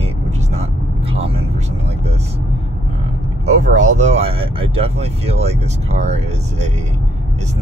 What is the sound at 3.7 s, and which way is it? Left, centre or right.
Speech, right.